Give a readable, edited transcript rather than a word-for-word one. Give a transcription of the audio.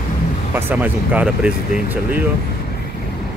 Passar mais um carro da presidente ali, ó.